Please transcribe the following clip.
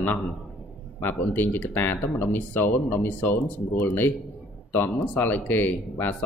ណោះបាទបងទាញជាកតាទៅម្ដុំនេះ0ម្ដុំនេះ0សម្រួលនេះតបមកសល់អីគេបាទ។